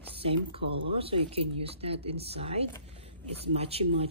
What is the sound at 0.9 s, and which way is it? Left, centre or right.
Speech, centre.